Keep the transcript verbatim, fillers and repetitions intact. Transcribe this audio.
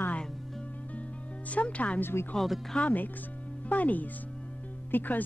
Sometimes we call the comics funnies because